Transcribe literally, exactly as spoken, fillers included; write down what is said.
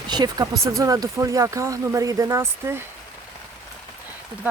Siewka posadzona do foliaka numer jedenaście.